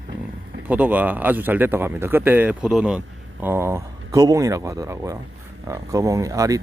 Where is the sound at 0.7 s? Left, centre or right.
Centre.